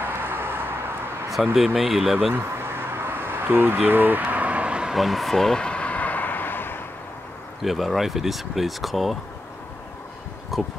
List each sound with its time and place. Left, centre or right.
0.0 s vehicle: right
1.3 s speech: centre
2.3 s a sound: right
3.8 s vehicle: right
4.9 s a sound: centre; by 6.8 s left
7.6 s speech: centre
10.5 s speech: centre